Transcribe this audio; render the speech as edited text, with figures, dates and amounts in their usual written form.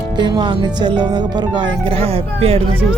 വാങ്ങിച്ചല്ലോ എന്നൊക്കെ പറഞ്ഞ് ഭയങ്കര ഹാപ്പി ആയിരുന്നു.